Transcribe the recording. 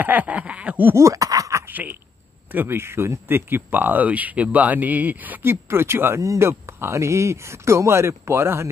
হাসি। তুমি শুনতে কি পাও সে বাণী, কি প্রচণ্ড ফানি, তোমার পরাণ।